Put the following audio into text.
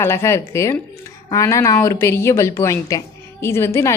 அழகாக இருக்குது. ஆனால் நான் ஒரு பெரிய பல்பு வாங்கிட்டேன். இது வந்து நான்.